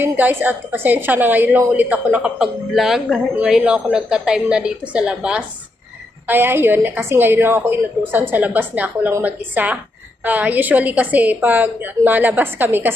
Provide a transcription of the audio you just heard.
Yun guys, at pasensya na, ngayon lang ulit ako nakapag-vlog. Ngayon lang ako nagka-time na dito sa labas. Kaya yun, kasi ngayon lang ako inutusan sa labas na ako lang mag-isa. Usually kasi pag nalabas kami, kasi